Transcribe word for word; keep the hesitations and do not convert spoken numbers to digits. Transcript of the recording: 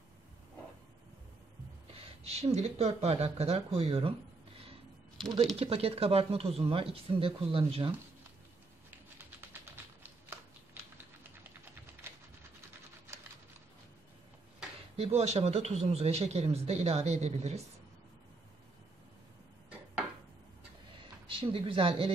Şimdilik dört bardak kadar koyuyorum. Burada iki paket kabartma tozum var. İkisini de kullanacağım. Ve bu aşamada tuzumuzu ve şekerimizi de ilave edebiliriz. Şimdi güzel ele